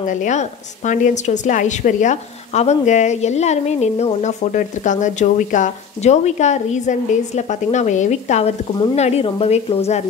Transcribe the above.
இல்லையா, பாண்டியன் ஸ்டோர்ஸில் ஐஸ்வர்யா, அவங்க எல்லாருமே நின்று ஒன்றா ஃபோட்டோ எடுத்திருக்காங்க. ஜோவிகா ரீசன்ட் டேஸில் பார்த்தீங்கன்னா அவள் எவிக்ட் ஆகிறதுக்கு முன்னாடி ரொம்பவே க்ளோஸாக.